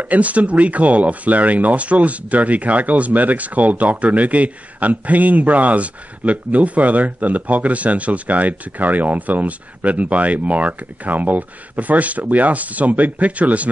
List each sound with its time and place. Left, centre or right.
0.0 s speech: right